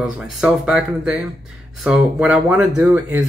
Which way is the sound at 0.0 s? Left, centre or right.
Centre.